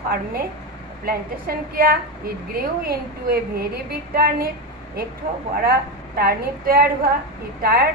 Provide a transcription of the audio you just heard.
Farm में plantation किया। It grew into a very big turnip. एक ठो बड़ा टर्निप तैयार हुआ। He tied.